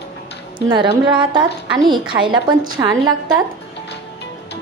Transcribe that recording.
नरम राहतात आणि खायला पण छान लागतात.